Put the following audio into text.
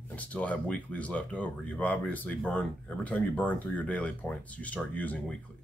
and still have weeklies left over. You've obviously burned, every time you burn through your daily points, you start using weeklies.